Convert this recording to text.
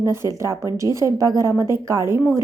नसेल तर आपण जी स्वयंपाकघरामध्ये काळी मोहरी.